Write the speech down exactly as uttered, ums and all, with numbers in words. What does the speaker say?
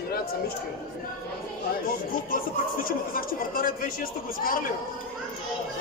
Играят самички. Той, той се притесни, че му казах, че вратаря две хиляди и шеста го изкарали.